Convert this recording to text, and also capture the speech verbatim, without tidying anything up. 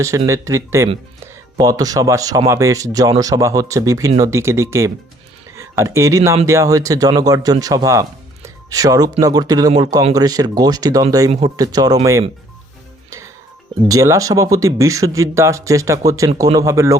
কংগ্রেসের নেতৃত্বে পথসভা, সমাবেশ, জনসভা হচ্ছে বিভিন্ন দিকে দিকে, আর এরই নাম দেওয়া হয়েছে জনগর্জন সভা। স্বরূপনগর তৃণমূল কংগ্রেসের গোষ্ঠীদ্বন্দ্ব এই মুহূর্তে চরমে। জেলা সভাপতি বিশ্বজিৎ দাস চেষ্টা করছেন কোনোভাবে।